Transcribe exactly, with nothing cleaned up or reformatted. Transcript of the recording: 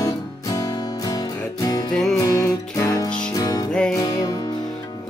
I didn't catch your name.